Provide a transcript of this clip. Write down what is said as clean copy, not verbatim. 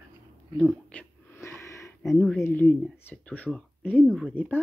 Donc, la nouvelle lune, c'est toujours les nouveaux départs.